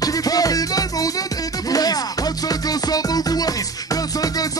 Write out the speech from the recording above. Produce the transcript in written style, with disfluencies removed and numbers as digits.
Give it to the beat like rolling in the place. Hot girls, move your waist. Dance girls.